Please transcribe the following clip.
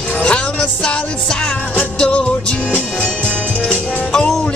How my silence I adored you. Only.